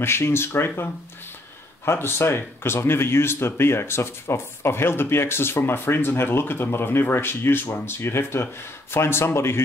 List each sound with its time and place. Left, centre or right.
0.0 s speech: left
1.9 s speech: left